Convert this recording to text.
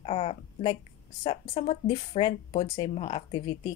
like somewhat different pod sa imong activity.